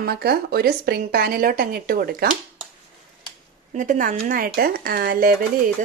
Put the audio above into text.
നമുക്ക് ഒരു സ്പ്രിംഗ് പാനിലോട്ട് അങ്ങ് ഇട്ട് കൊടുക്കാം. എന്നിട്ട് നന്നായിട്ട് ലെവൽ ചെയ്ത്.